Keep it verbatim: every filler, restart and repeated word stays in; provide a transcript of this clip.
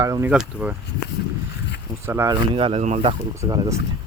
आळवणी घालतो बघा. उसाला आळवणी घालायचं, मला दाखवतो कसं घालायचं असतं.